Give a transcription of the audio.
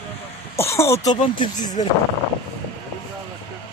Otoban tipsizleri.